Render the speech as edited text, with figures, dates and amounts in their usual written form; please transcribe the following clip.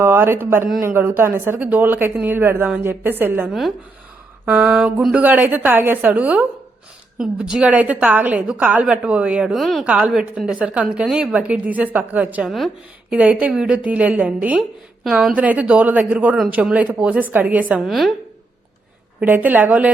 వారైతే బరిని నేను కడుగుతా అనేసరికి దోళ్ళకైతే నీళ్ళు పెడదామని చెప్పేసి వెళ్ళాను. గుండుగాడైతే తాగేశాడు, బుజ్జిగాడైతే తాగలేదు, కాలు పెట్టబోయాడు. కాలు పెడుతుండేసరికి అందుకని బకెట్ తీసేసి పక్కకు వచ్చాను. ఇదైతే వీడియో తీయలేదండి. వంతునైతే దోళ్ళ దగ్గర కూడా 2 చెమ్ములు అయితే పోసేసి కడిగేసాము. వీడైతే లెగవలేదు.